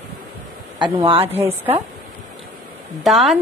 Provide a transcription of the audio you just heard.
अनुवाद है इसका। दान।